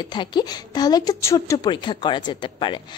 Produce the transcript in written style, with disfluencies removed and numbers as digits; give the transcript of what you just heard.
থাকি, তাহলে একটা ছোট্ট পরীক্ষা করা যেতে পারে।